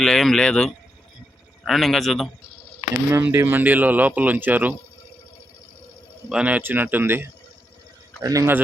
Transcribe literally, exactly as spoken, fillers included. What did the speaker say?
ఏం లేదు. రండి ఇంకా చూద్దాం. ఎంఎండి మండీలో లోపల ఉంచారు, బాగానే వచ్చినట్టుంది. రండి ఇంకా.